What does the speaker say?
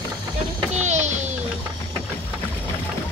김치.